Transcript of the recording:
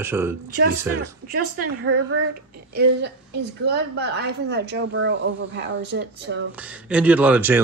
He says. Justin Herbert is good, but I think that Joe Burrow overpowers it. So. And you had a lot of Jalen.